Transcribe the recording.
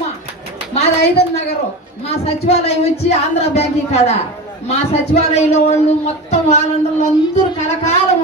మాది ఐదర్ నగరు. మా సచివాలయం వచ్చి ఆంధ్ర బ్యాంక్ కాడ. మా సచివాలయంలో వాళ్ళు మొత్తం వాళ్ళందరూ అందరూ కలకాలం.